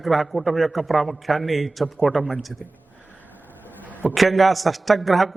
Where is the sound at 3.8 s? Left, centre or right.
Right.